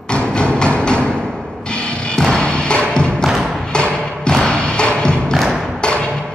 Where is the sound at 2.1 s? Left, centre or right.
Centre.